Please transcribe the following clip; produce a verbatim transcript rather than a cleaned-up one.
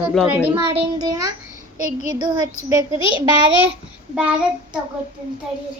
Ready ಮಾಡಿನ್ರಿ ನಾ. ಈಗ ಇದು ಹಚ್ಬೇಕ್ರಿ. ಬ್ಯಾರೆ ಬ್ಯಾರೆ ತಗೋತೀನಿ ತಡೀರಿ.